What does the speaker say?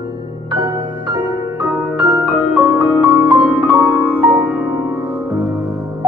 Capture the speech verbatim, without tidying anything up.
(no speech)